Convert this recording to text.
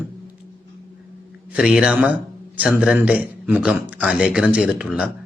ശ്രീരാമചന്ദ്രന്റെ മുഖം ആലേഖനം ചെയ്തിട്ടുള്ള.